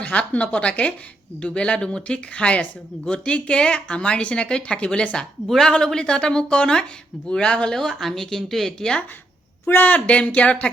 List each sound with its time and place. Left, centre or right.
0.0 s speech: left; by 9.0 s centre
9.6 s speech: left